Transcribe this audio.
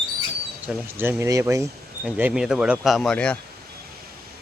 ચલો, જમી લઈએ પછી. જમીને તો બરફ ખાવા મળ્યા.